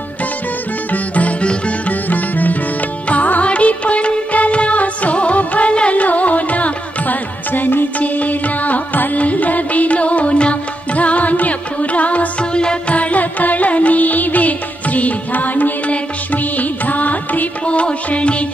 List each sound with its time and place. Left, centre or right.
0.9 s music: left
1.9 s music: left
3.4 s music: left
5.4 s music: left
5.7 s music: left
5.9 s music: left
8.0 s music: left
9.2 s music: left
11.0 s music: left
12.4 s music: left
12.9 s music: left
16.5 s music: left
17.6 s music: left